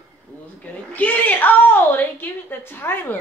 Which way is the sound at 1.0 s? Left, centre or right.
Left.